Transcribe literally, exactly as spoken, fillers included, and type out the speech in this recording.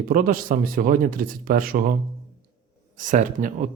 Продаж саме сьогодні, тридцять першого серпня. От.